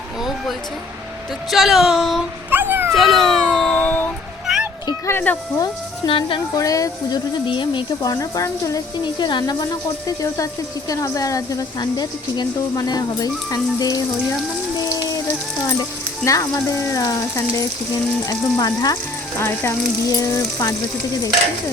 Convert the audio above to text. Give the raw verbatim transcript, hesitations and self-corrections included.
ও বলছে। তো চলো চলো। এখানে দেখো স্নান টান করে পুজো টুজো দিয়ে মেয়েকে পড়ানোর পর আমি চলে এসেছি নিচে রান্না বান্না করতে। যেহেতু আজকে চিকেন হবে আর আজকে আবার সানডে, তো চিকেন তো মানে হবেই। সানডে হইয়া মানডে সানডে না, আমাদের সানডে চিকেন একদম বাঁধা। আর এটা আমি বিয়ের পাঁচ বছর থেকে দেখছি। তো।